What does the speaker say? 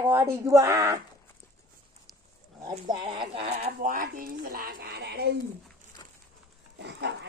அடிக்குவா.